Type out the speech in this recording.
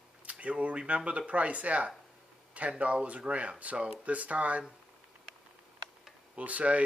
It will remember the price at $10 a gram. So this time we'll say